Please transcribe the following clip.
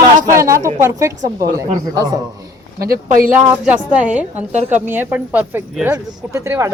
Half आहे ना, तो परफेक्ट संपवलाय असं. म्हणजे पहिला हाफ जास्त आहे, नंतर कमी आहे, पण परफेक्ट कुठेतरी वाढ.